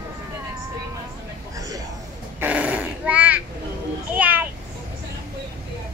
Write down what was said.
For the next 3 months naman po kasi. Umpisa lang po yung empleyado.